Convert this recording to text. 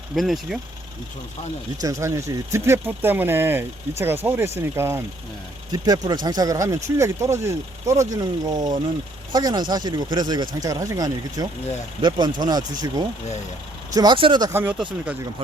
몇 년식이요? 2004년. 2004년식. DPF 때문에 이 차가 서울에 있으니까 DPF를 장착을 하면 출력이 떨어지는 거는 확연한 사실이고, 그래서 이거 장착을 하신 거 아니에요, 그렇죠? 예. 몇 번 전화 주시고. 예. 지금 악셀에다 감이 어떻습니까, 지금?